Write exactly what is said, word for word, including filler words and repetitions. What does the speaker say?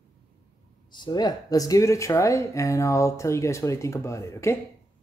So yeah, let's give it a try and I'll tell you guys what I think about it, okay?